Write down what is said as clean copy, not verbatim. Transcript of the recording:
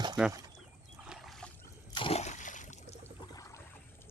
No.